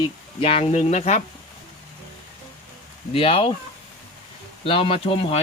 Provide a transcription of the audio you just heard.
อีกอย่างหนึ่งนะครับ เดี๋ยว เรามาชมหอย